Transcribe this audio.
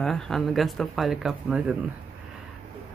Анна Ганстопали капнадин.